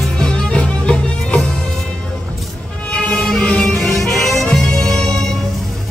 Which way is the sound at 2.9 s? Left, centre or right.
Centre.